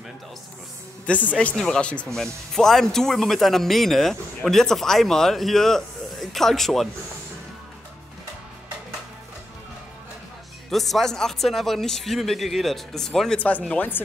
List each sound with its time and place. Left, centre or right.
1.0 s speech: centre
10.7 s speech: centre
13.7 s speech: left